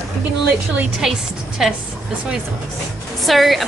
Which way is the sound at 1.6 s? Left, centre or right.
Centre.